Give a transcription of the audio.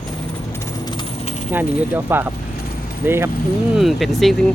งานยิงยศยอดฟ้าครับ นี่ครับเป็นสิ่งที่